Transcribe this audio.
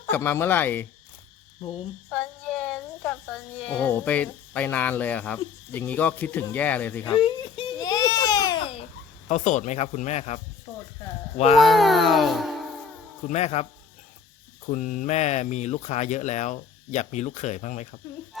กลับมาเมื่อไหร่ บูม ตอนเย็นกับตอนเย็น โอ้โห ไปนานเลยอะครับ อย่างนี้ก็คิดถึงแย่เลยสิครับ เย้ เขาโสดไหมครับ คุณแม่ครับ โสดค่ะ ว้าว คุณแม่ครับ คุณแม่มีลูกค้าเยอะแล้ว อยากมีลูกเขยบ้างไหมครับ?